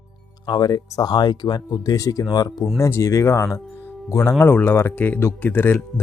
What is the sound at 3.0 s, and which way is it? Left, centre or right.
Speech, left.